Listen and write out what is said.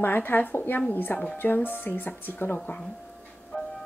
馬太福音26章40節嗰度講。